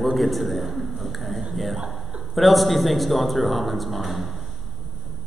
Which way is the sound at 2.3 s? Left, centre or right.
Centre.